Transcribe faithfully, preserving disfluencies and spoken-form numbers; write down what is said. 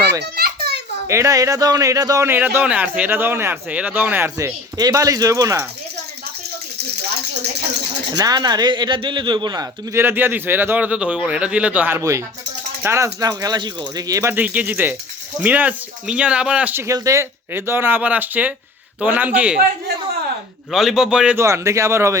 হবে। এটা এটা দৌনে, এটা দৌনে, এটা দৌনে আসছে, এটা দৌনে আসছে, এটা দৌনে আসছে। এই বালিশ হইব না। না না রে, এটা দিলে তো হইব না। তুমি তো এটা দিয়া দিছো, এটা দেওয়ার তো হইব না, এটা দিলে তো হারবই। তারা না, খেলা শিখো। দেখি এবার, দেখি কে জিতে। মিনাজ, মিজান আবার আসছে খেলতে, রেদওয়ান আবার আসছে। তোমার নাম কি? ললিপপ বয় রেদওয়ান। দেখি আবার হবে।